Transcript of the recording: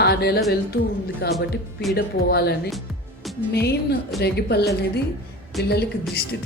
ఆ నెల వెళ్తూ ఉంది కాబట్టి పీడ పోవాలని. మెయిన్ రేగిపళ్ళు అనేది పిల్లలకి దిష్టి.